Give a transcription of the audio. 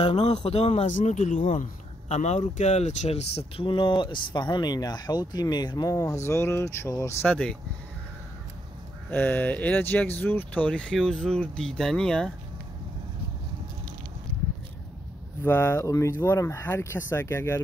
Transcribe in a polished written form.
ناو خودا مەزن و دلوان. ئەمە ئەوروکە لە چهلستون ئیسفەهانینە، 7ی مێهرماه 1400. ئێرە جیەک زور تاریخی و زور دیدەنیە و امیدوارم هەر کەسێک ئەگەر.